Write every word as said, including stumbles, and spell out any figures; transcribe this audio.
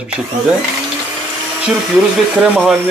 Bir şekilde çırpıyoruz ve krema haline.